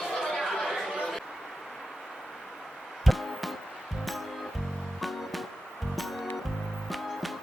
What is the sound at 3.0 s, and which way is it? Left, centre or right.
Music, centre.